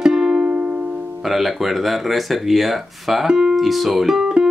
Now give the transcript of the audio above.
Para la cuerda re sería fa y sol.